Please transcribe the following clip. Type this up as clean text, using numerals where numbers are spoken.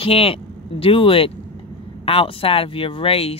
Can't do it outside of your race.